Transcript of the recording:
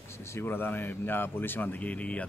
Σίγουρα ήταν μια πολύ σημαντική νίκη για